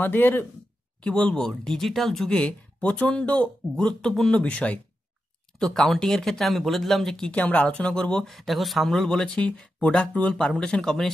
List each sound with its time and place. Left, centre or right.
0.0 s speech: left
1.0 s speech: centre
5.6 s speech: centre
7.2 s speech: left
8.3 s speech: centre